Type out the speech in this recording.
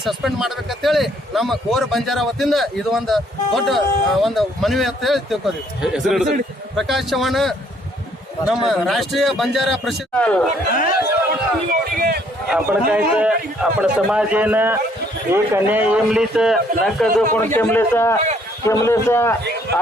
Suspend ಮಾಡ್ಬೇಕಂತೇಳಿ ನಮ್ಮ ಗೋರ್ ಬಂಜಾರ ವತಿಯಿಂದ ಇದು ಒಂದು ದೊಡ್ಡ ಒಂದು ಮನವಿ ಅಂತ ಹೇಳಿ ತಿಳ್ಕೊತೀವಿ. ಪ್ರಕಾಶ್ ಚವ್ಹಾಣ್, ನಮ್ಮ ರಾಷ್ಟ್ರೀಯ ಬಂಜಾರ ಪ್ರಸಿದ್ಧ. आपण कांयच आपण समाजेन एक अन्याय येमलीच नक जो कोण केमलेचा केमलेचा.